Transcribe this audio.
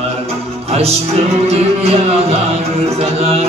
Aşkım dünyalar kadar.